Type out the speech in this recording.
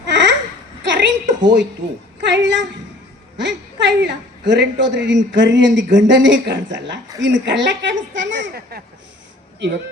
Current ಹೋಯ್ತು. ಕಳ್ಳ. ಕಳ್ಳ. ಕರೆಂಟ್ ಹೋದ್ರೆ ನಿನ್ ಕರಿ ಅಂದಿ ಗಂಡನೇ ಕಾಣಿಸಲ್ಲ, ಇನ್ನು ಕಳ್ಳ ಕಾಣಿಸ್ತಾನ? ಇವಾಗ.